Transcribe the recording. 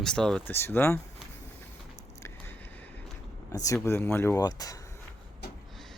Ставити сюди. А цю будемо малювати.